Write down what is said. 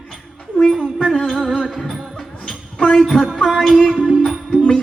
วิ่งเตลิด ไปเถิดไป ไม่